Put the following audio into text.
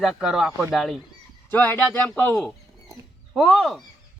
કરો આખો દાડી. જો હેડ્યા તેમ કહું. હું.